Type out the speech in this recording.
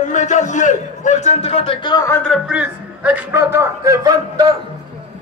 Médias liés aux intérêts des grandes entreprises exploitant et vendant.